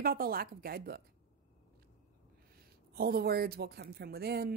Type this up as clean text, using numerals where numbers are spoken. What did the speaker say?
About the lack of guidebook. All the words will come from within.